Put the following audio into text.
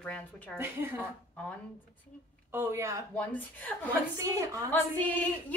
Brands, which are Onzie. Oh yeah. Onesie. Onzie. You